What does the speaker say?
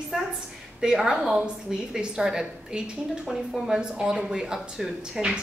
Sets. They are long sleeve. They start at 18 to 24 months all the way up to 10.